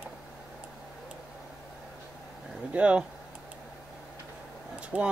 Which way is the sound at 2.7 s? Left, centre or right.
Centre.